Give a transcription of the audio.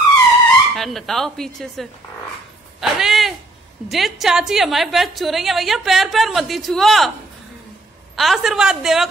Hand हटाओ पीछे से। अरे जे चाची हमारे पैर छू रही है भैया, पैर पैर मत ही छुओ, आशीर्वाद देवा।